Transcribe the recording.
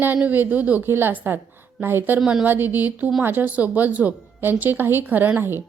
आणि वेदू दोघे लाजतात. नाहीतर मनवा दीदी, तू माझ्यासोबत झोप, यांचे काही खरं नाही.